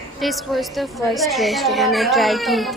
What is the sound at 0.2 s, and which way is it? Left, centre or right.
A child's voice, centre.